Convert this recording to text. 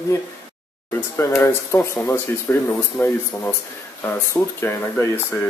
Дни. Принципиальная разница в том, что у нас есть время восстановиться. У нас сутки, а иногда, если